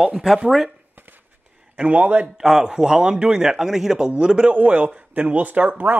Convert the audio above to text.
Salt and pepper it. And while I'm doing that, I'm going to heat up a little bit of oil, then we'll start browning.